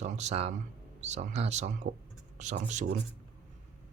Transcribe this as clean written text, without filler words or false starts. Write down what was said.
23 25 26 20.